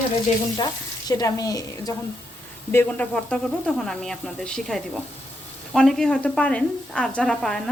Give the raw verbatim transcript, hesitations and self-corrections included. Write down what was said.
হবে বেগুনটা, সেটা আমি যখন বেগুনটা ভর্তা করবো তখন আমি আপনাদের শিখাই দিব। অনেকেই হয়তো পারেন, আর যারা পারেন না।